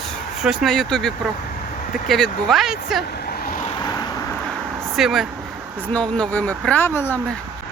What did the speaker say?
Щось на Ютубі про таке відбувається з цими знов новими правилами.